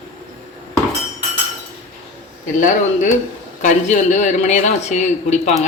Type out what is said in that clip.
எல்லோரும் வந்து கஞ்சி வந்து வெறுமனையே தான் வச்சு குடிப்பாங்க.